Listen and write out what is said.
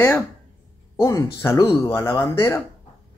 Un saludo a la bandera.